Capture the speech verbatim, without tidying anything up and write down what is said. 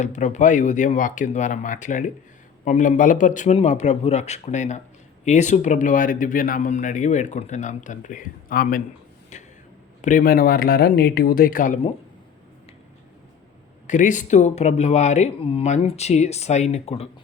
ప్రభా, ఈ ఉదయం వాక్యం ద్వారా మాట్లాడి మమ్మల్ని బలపరచమని మా ప్రభు రక్షకుడైన యేసు ప్రభుల వారి దివ్యనామం అడిగి వేడుకుంటున్నాం తండ్రి, ఆమెన్. ప్రియమైన వారలారా, నేటి ఉదయకాలము క్రీస్తు ప్రభుల వారి మంచి సైనికుడు.